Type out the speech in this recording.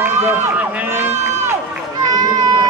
Go for the hands.